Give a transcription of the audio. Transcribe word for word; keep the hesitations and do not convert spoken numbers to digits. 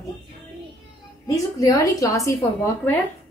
These look really classy for workwear.